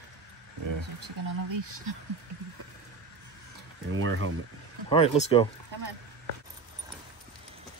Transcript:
Yeah. Your chicken on a leash. And wear a helmet. All right, let's go. Come on.